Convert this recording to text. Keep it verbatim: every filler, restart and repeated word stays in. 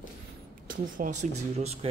two four six zero square.